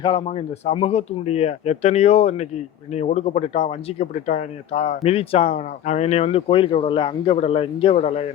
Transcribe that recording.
காலமாக இந்த சமூகத்தினுடைய எத்தனையோ இன்னைக்கு என்னை ஒடுக்கப்பட்டுட்டான், வஞ்சிக்கப்பட்டுட்டான், என்னை மிதிச்சான், என்னை வந்து கோயிலுக்கு விடலை, அங்கே விடலை, இங்கே விடலை.